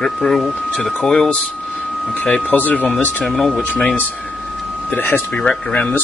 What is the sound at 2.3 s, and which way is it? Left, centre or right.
Speech, left.